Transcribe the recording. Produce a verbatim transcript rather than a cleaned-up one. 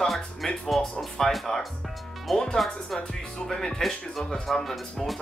Montags, Mittwochs und Freitags. Montags ist natürlich so, wenn wir ein Testspiel sonntags haben, dann ist Montag.